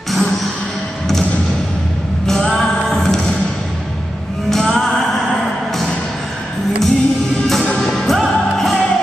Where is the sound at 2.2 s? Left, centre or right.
Centre.